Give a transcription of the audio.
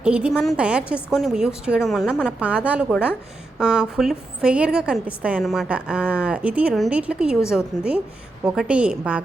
ఇది మనం తయారు చేసుకొని యూస్ చేయడం వలన మన పాదాలు కూడా ఫుల్ ఫెయిర్గా కనిపిస్తాయి అన్నమాట. ఇది రెండిట్లకి యూజ్ అవుతుంది. ఒకటి బాగా.